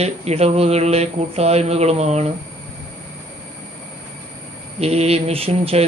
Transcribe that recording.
ഇടവകളിലെ കൂട്ടായ്മകളുമാണ് ഈ മിഷൻ.